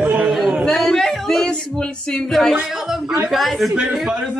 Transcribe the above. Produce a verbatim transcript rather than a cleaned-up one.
Then this will seem like The way all of you guys If bigger spiders.